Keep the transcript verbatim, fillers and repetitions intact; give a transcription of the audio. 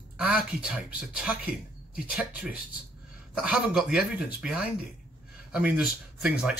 Archetypes attacking detectorists that haven't got the evidence behind it. I mean, there's things like